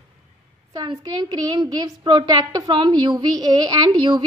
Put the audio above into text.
Sunscreen cream gives protect from UVA and UVB.